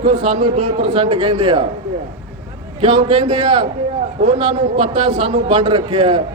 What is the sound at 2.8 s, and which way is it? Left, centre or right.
A man's voice, centre.